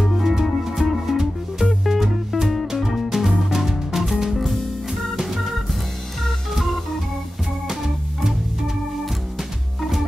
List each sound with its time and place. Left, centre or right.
0.0 s music: centre
9.4 s music: centre